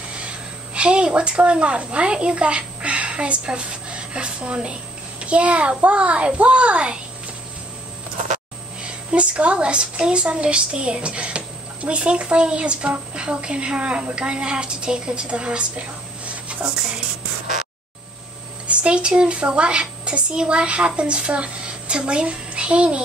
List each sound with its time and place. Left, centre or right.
0.7 s a woman's voice: right
8.8 s a woman's voice: right
16.3 s a sound: right
18.7 s a woman's voice: right